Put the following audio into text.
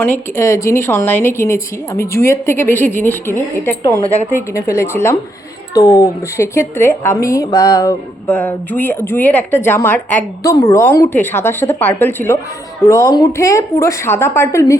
অনেক জিনিস অনলাইনে কিনেছি, আমি জুইয়ের থেকে বেশি জিনিস কিনি। এটা একটা অন্য জায়গা থেকে কিনে ফেলেছিলাম। তো সেক্ষেত্রে আমি জুইয়ের একটা জামার একদম রং উঠে, সাদার সাথে পার্পেল ছিল, রং উঠে পুরো সাদা পার্পেল মিক্স।